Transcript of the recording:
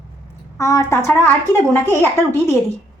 আর তাছাড়া আর কি দেবো ওনাকে, এই একটা রুটি দিয়ে দিই।